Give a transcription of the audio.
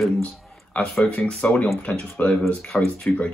As focusing solely on potential spillovers carries too great.